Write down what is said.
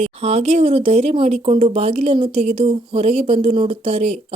ಹಾಗೆ ಅವರು ಧೈರ್ಯ ಮಾಡಿಕೊಂಡು ಬಾಗಿಲನ್ನು ತೆಗೆದು ಹೊರಗೆ ಬಂದು ನೋಡುತ್ತಾರೆ.